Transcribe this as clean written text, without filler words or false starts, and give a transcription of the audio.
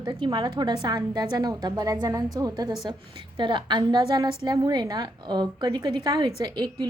की मला थोडासा अंदाजा नव्हता, बऱ्याच जणांचं होतं तसं. तर अंदाजा नसल्यामुळे ना कधी कधी काय व्हायचं, 1 किलो.